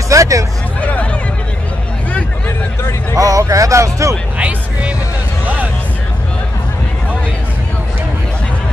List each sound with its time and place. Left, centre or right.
0.1 s speech: right
0.7 s hubbub: left
3.2 s speech: right
4.4 s music: centre